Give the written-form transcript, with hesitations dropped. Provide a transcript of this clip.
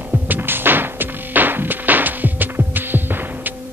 (no speech)